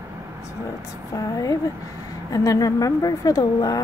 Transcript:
So that's 5. And then remember for the